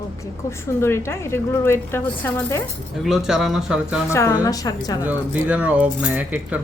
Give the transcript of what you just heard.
ওকে, খুব সুন্দর এটা। এটাগুলোর ওয়েটটা হচ্ছে আমাদের এগুলো 4 আনা 4.5 আনা। 4 আনা 4.5 আনা। ডিজাইনের অভাব নাই, এক একটার।